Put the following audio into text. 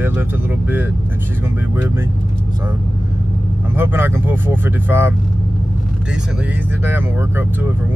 Deadlift a little bit, and she's gonna be with me. So I'm hoping I can pull 455 decently easy today. I'm gonna work up to it for